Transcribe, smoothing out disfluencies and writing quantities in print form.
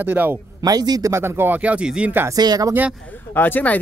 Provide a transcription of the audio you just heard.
Từ đầu, máy zin từ mặt tàn cò, keo chỉ zin cả xe các bác nhé. Chiếc này.